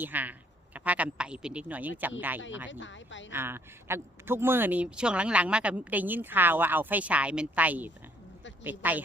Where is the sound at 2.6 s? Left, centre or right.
Left.